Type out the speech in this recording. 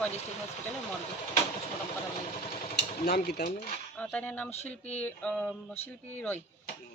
District হসপিটালে মর্গে post-mortem করার লাগে। নাম কি তার? তার নাম শিল্পী রয়।